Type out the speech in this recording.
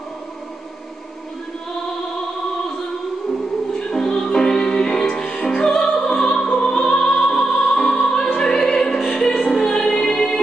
Колокольчик издали.